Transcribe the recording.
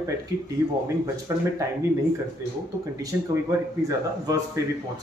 पेट की डीवॉर्मिंग बचपन में टाइमली नहीं करते हो तो कंडीशन कभी कभार इतनी ज़्यादा वर्स्ट पे भी पहुंच।